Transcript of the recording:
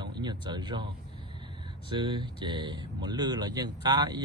Ib nyuag txawv zog xwb ces mos lwj los yeej qab ib.